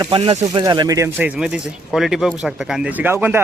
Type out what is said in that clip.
50 रुपये झाला, medium size मध्येच. क्वालिटी बघू शकता कांद्याची. गाव कोणता?